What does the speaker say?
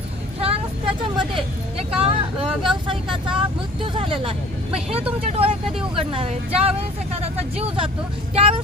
ह्या रस्त्याच्या मध्ये एका व्यावसायिकाचा मृत्यू झालेला आहे. मग हे तुमचे डोळे कधी उघडणार आहे? ज्यावेळेस एखाद्याचा जीव जातो त्यावेळेस.